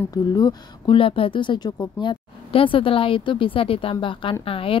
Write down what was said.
Dulu gula batu secukupnya, dan setelah itu bisa ditambahkan air.